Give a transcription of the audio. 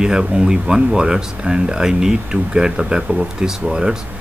We have only one wallet and I need to get the backup of this wallet.